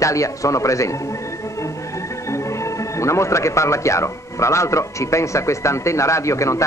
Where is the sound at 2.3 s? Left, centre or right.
Left.